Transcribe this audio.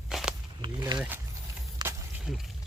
นี่เลย